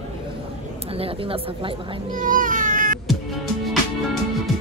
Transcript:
And then I think that's her flight behind me.